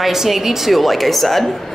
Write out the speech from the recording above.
1982, like I said.